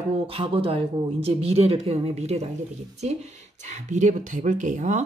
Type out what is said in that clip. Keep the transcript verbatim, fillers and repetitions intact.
알고 과거도 알고 이제 미래를 배우면 미래도 알게 되겠지. 자, 미래부터 해볼게요.